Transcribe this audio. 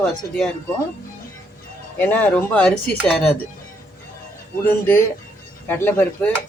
வசதியாக இருக்கும். ஏன்னா ரொம்ப அரிசி சேராது. உளுந்து, கடலைப்பருப்பு.